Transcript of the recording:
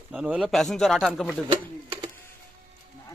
ನಾನು ಎಲ್ಲ ಪ್ಯಾಸೆಂಜರ್ ಆಟ ಅನ್ಕೊಂಬಿಟ್ಟಿದ್ದೆ.